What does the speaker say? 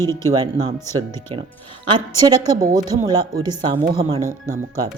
ഇരിക്കുവാൻ നാം ശ്രദ്ധിക്കണം. അച്ചടക്ക ബോധമുള്ള ഒരു സമൂഹമാണ് നമുക്കാവശ്യം.